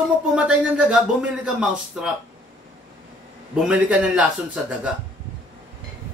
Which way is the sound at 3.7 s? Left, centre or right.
Centre.